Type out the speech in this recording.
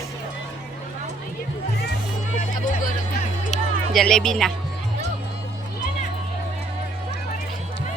જલેબીના.